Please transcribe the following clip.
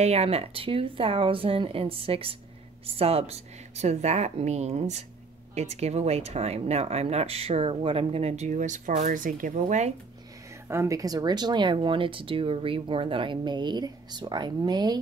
I'm at 2,006 subs, so that means it's giveaway time. Now, I'm not sure what I'm going to do as far as a giveaway, because originally I wanted to do a Reborn that I made, so I may